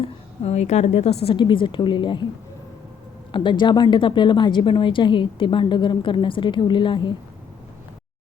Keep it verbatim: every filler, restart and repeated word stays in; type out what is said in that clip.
एक अर्ध्या तासासाठी भिजत ठेवलेली आहे. आता ज्या भांड्यात आपल्याला भाजी बनवायची आहे ते भांडं गरम करण्यासाठी ठेवलेलं आहे.